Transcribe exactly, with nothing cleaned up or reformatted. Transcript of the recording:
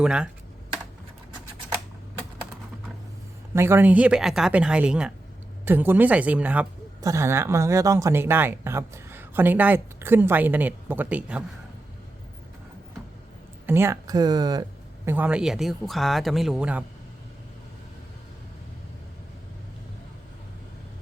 ดูนะ ในกรณีที่ไปอาการเป็น High Link อ่ะ ถึงคุณไม่ใส่ซิมนะครับ สถานะมันก็จะต้อง connect ได้นะครับ connect ได้ขึ้นไฟอินเทอร์เน็ตปกติครับ อันเนี้ยคือเป็นความละเอียดที่ลูกค้าจะไม่รู้นะครับ